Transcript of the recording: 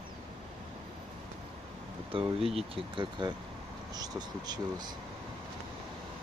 А то увидите, что случилось.